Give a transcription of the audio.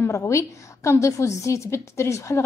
مرغوي. كنضيفوا الزيت بالتدريج بحال.